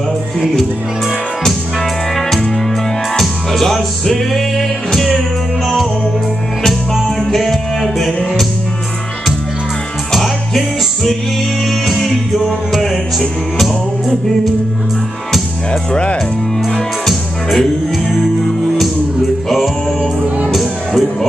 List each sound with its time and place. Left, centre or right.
3.2 s music: centre
6.6 s music: centre
10.1 s music: centre
11.6 s music: centre
15.9 s speech: left
16.7 s music: centre
20.4 s music: centre